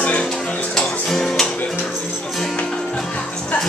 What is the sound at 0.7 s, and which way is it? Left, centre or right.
Music, centre.